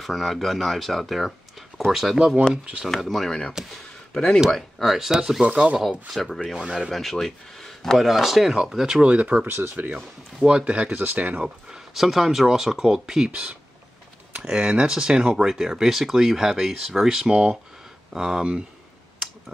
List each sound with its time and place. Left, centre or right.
0.0 s speech: centre
2.5 s speech: right
3.0 s speech: centre
3.3 s speech: centre
4.5 s speech: centre
5.4 s speech: right
5.8 s speech: centre
6.1 s speech: centre
8.1 s speech: centre; by 9.5 s right
9.5 s speech: right
10.6 s speech: right
10.9 s speech: right
11.9 s speech: centre